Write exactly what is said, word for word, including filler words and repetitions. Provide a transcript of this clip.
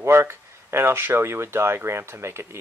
Work, and I'll show you a diagram to make it easy.